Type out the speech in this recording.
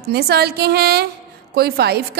कितने साल के हैं? कोई 5 का।